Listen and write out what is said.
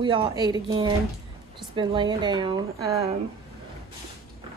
We all ate again. Just been laying down.